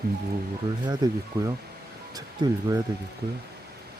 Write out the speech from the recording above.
공부를 해야 되겠고요. 책도 읽어야 되겠고요.